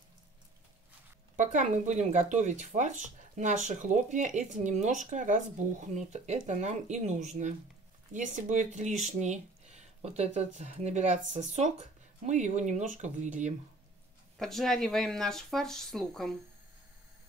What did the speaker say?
Пока мы будем готовить фарш, наши хлопья эти немножко разбухнут. Это нам и нужно. Если будет лишний вот этот набираться сок, мы его немножко выльем. Поджариваем наш фарш с луком.